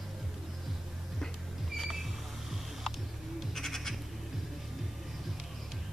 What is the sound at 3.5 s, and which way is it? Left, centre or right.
Goat, centre.